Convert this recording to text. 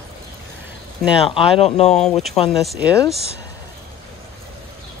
Now, I don't know which one this is.